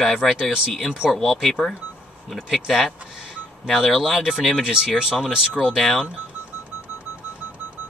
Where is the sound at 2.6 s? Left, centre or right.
Centre.